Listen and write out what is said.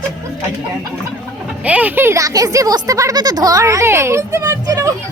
এই রাকেশ জি বসতে পারবে তো, ধর রে।